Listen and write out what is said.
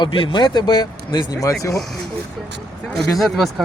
Обійме тебе, не знімай цього. Обійме тебе.